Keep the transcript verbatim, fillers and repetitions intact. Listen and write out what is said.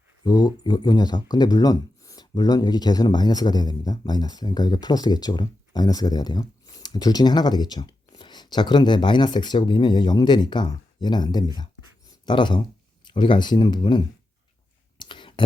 요, 요, 요 녀석. 근데 물론 물론 여기 계수는 마이너스가 돼야 됩니다. 마이너스. 그러니까 이게 플러스겠죠. 그럼 마이너스가 돼야 돼요. 둘 중에 하나가 되겠죠. 자, 그런데 마이너스 x제곱이면 얘 영 되니까 얘는 안 됩니다. 따라서 우리가 알 수 있는 부분은.